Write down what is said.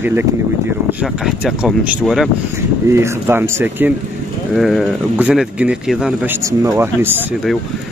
illa kenniw idirunja, qa ḥetta qawem mec twaram, ixeḍḍaren msakin, ggden ad ggen iqiḍan bac tsemma wa ten-issiḍiw.